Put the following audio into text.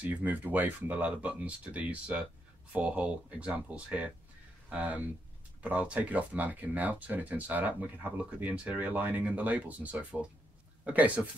So you've moved away from the leather buttons to these four-hole examples here. But I'll take it off the mannequin now, turn it inside out, and we can have a look at the interior lining and the labels and so forth. Okay, so for